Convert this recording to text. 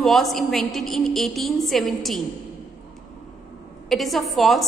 Was invented in 1817. It is a false.